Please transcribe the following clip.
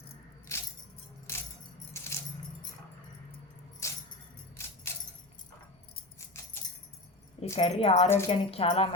ఈ కర్రీ ఆరోగ్యానికి చాలా.